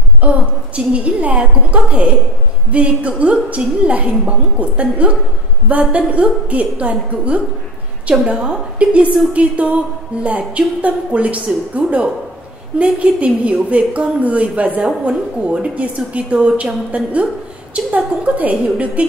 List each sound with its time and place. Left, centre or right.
0.2 s a woman's voice: right